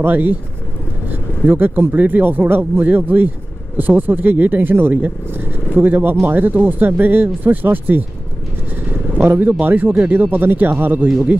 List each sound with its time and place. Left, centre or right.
0.0 s speech: right
1.5 s speech: right
9.2 s speech: right